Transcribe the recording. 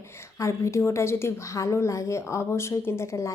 আর ভিডিওটা যদি ভালো লাগে অবশ্যই কিন্তু একটা লাইক।